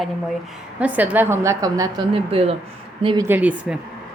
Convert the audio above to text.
Moi. No, siadłego mleka w neto nie było. Nie widzieliśmy.